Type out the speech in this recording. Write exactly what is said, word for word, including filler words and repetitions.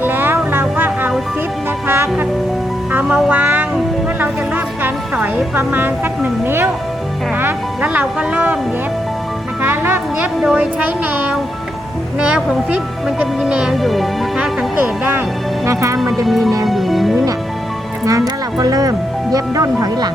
แล้วเราก็เอาซิปนะคะ เอามาวางเพื่อเราจะเริ่มการสอยประมาณสักหนึ่งนิ้วนะแล้วเราก็เริ่มเย็บนะคะ เริ่มเย็บโดยใช้แนว แนวของซิปมันจะมีแนวอยู่นะคะ สังเกตได้นะคะ มันจะมีแนวอยู่อย่างนี้เนี่ย นะแล้วเราก็เริ่มเย็บด้นถอยหลัง